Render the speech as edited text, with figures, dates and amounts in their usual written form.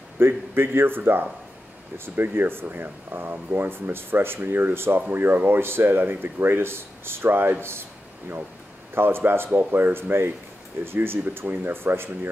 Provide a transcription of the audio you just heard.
Big, big year for Dom. It's a big year for him. Going from his freshman year to sophomore year, I've always said I think the greatest strides, college basketball players make is usually between their freshman year.